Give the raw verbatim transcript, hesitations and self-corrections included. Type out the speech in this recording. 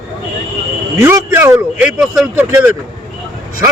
নিয়োগ দেওয়া হলো? এই প্রশ্নের উত্তর কে দেবে?